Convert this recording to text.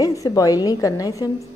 इसे बॉईल नहीं करना है, इसे हम।